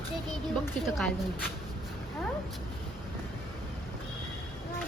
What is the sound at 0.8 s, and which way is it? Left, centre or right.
Speech, centre.